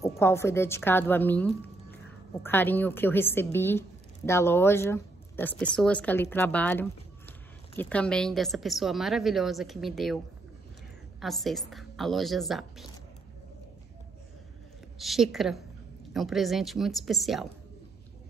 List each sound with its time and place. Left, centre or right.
0.0 s a woman's voice: centre
15.0 s a woman's voice: centre